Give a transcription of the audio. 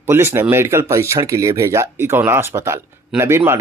Police ने medical परीक्षण के लिए भेजा इकौना अस्पताल। नवीन।